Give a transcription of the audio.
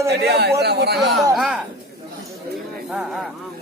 வராங்க.